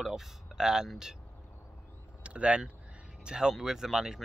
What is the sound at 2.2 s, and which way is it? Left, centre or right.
Speech, centre.